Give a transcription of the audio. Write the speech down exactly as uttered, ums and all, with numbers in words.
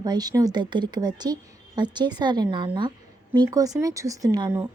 వైష్ణవ్ దగ్గరికి వచ్చి, వచ్చేసారా నాన్న, మీకోసమే చూస్తున్నాను.